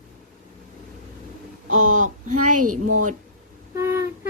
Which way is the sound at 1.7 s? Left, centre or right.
Right.